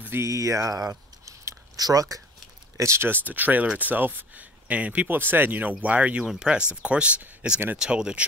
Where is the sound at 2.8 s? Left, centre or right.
Right.